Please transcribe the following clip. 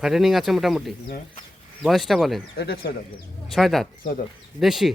Fattening আছে মোটামুটি। হ্যাঁ। বয়সটা বলেন। এটা 6 দাঁত ভাই। 6 দাঁত। 6 দাঁত। দেশি?